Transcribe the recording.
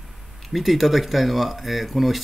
見ていただきたいのは、この